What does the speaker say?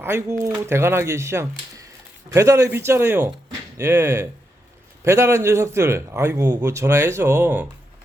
아이고 대간하게 시장 배달앱 있잖아요. 예, 배달한 녀석들 아이고 그 전화해서.